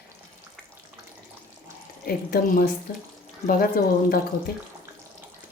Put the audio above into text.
एकदम मस्त. बघा, जवळून दाखवते.